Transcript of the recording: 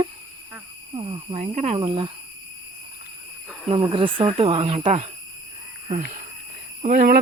ഓ, ഭയങ്കരമാണല്ലോ. നമുക്ക് റിസോർട്ട് വാങ്ങാം കേട്ടോ. അപ്പോൾ നമ്മളെ.